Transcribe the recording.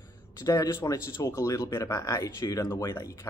Today I just wanted to talk a little bit about attitude and the way that you